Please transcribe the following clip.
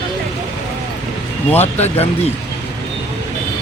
Mahatma Gandhi.